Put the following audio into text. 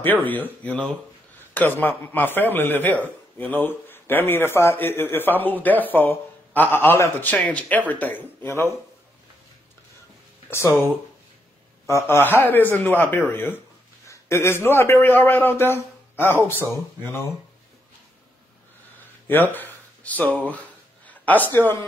Iberia, you know, because my family live here, you know. That mean if I move that far, I'll have to change everything, you know. So, how it is in New Iberia? Is New Iberia all right out there? I hope so, you know. Yep. So, I still